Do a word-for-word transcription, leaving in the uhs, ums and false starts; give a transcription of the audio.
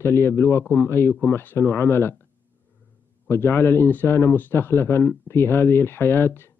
ليبلوكم أيكم أحسن عملا، وجعل الإنسان مستخلفا في هذه الحياة.